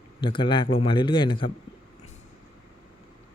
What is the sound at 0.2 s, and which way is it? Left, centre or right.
A man's voice, centre.